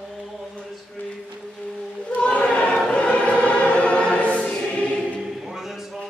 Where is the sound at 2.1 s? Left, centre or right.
Left.